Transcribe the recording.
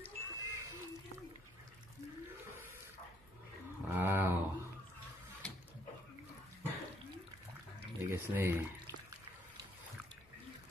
Wow. Ini guys nih.